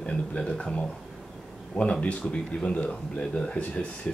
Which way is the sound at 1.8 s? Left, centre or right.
Left.